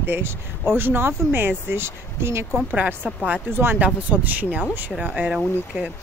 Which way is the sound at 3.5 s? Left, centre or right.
Right.